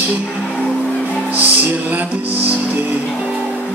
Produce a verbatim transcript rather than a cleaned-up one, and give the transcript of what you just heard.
Si elle a décidé.